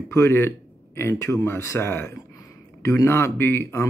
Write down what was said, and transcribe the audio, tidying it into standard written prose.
Put it into my side. Do not be